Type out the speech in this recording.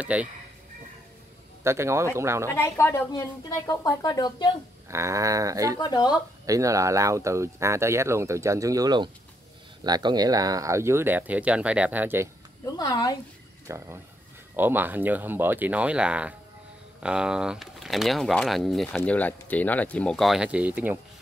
Chị? Tới cái ngói mà cũng lau nữa. Ở đây coi được, nhìn cái đây cũng phải coi được chứ. À, ý, sao coi được? Ý nó là lau từ A tới Z luôn, từ trên xuống dưới luôn. Là có nghĩa là ở dưới đẹp thì ở trên phải đẹp hả chị? Đúng rồi. Trời ơi. Ủa mà hình như hôm bữa chị nói là em nhớ không rõ là hình như là chị nói là chị mồ côi hả chị Tuyết Nhung?